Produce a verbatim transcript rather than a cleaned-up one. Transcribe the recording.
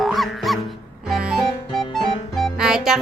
นาย นายจัง.